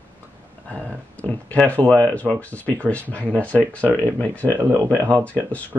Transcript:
And careful there as well, because the speaker is magnetic, so it makes it a little bit hard to get the screw.